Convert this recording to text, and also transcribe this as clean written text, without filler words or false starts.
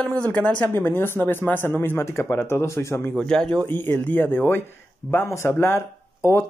Amigos del canal, sean bienvenidos una vez más a Numismática para Todos. Soy su amigo Yayo y el día de hoy vamos a hablar.